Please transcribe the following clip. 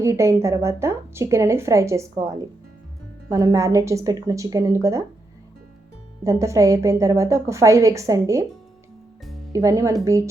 Heat అయిన తర్వాత chicken అనేది ఫ్రై చేసుకోవాలి. మనం మ్యారినేట్ చేసి పెట్టుకున్న చికెన్ ఉంది కదా, ఇదంతా ఫ్రై అయిపోయిన తర్వాత ఒక 5 ఎగ్స్ అండి. ఇవన్నీ మనం బీట్.